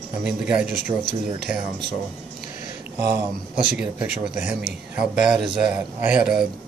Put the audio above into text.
I mean, the guy just drove through their town, so plus you get a picture with the Hemi. How bad is that? I had a